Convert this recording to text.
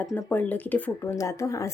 पडलं की ते फुटून जातं.